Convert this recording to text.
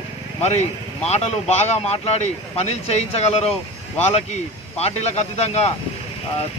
మరి మాటలు బాగా మాట్లాడి పనులు చేయించగలరో వాళ్ళకి పార్టీలకు అతీతంగా.